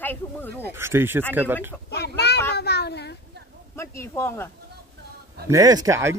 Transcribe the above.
ไข่ทุกมื้อลูก Verstehe ich jetzt kein Wort. จับได้เบาๆนะ มันกี่ฟองล่ะ Nee, ist kein.